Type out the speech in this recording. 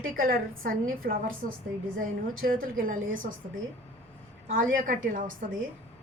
Multi colours అన్ని flowers వస్తాయి design. చేతులకి ఇలా లేస్ వస్తుంది. ఆలియా కట్ ఇలా వస్తుంది.